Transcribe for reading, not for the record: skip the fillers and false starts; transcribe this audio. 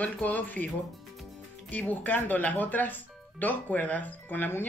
El codo fijo y buscando las otras dos cuerdas con la muñeca.